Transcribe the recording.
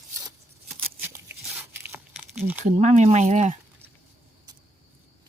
ขึ้นมาใหม่ๆ เลยอะ